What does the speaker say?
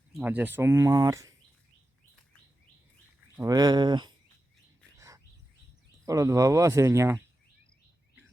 આજે સોમવાર. હવે અડદ વાવવા છે અહીંયા.